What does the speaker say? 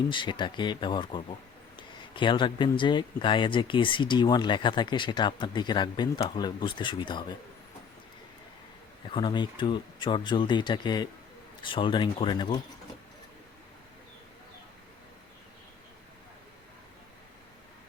সেটাকে ব্যবহার করব। খেয়াল রাখবেন যে গায়ে যে KCD1 লেখা থাকে সেটা আপনার দিকে রাখবেন, তাহলে বুঝতে সুবিধা হবে। এখন আমি একটু চটজলদি এটাকে সোল্ডারিং করে নেব।